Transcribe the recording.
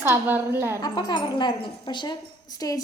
കവറിലായിരുന്നു. അപ്പം കവറിലായിരുന്നു. പക്ഷെ സ്റ്റേജ്.